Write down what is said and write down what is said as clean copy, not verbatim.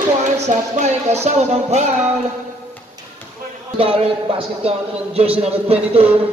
Points at may kasama pang foul. Barrett, basket count ng jersey number 22.